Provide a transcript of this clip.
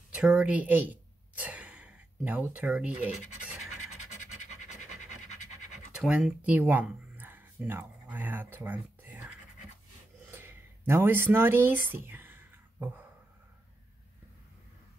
38. No, 38. 21. No, I had 20. No, it's not easy. Oh.